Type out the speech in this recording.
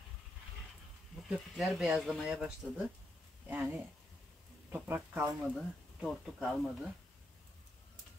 Bu köpükler beyazlamaya başladı. Yani toprak kalmadı, tortu kalmadı.